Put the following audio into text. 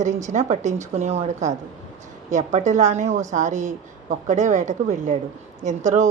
హెచ్చరించినా పట్టించుకునేవాడు కాదు. ఎప్పటిలానే ఓసారి ఒక్కడే వేటకు వెళ్ళాడు. ఇంతలో.